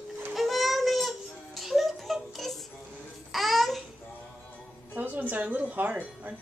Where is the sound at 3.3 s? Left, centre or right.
Centre.